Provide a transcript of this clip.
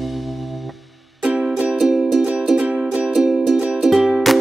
(no speech)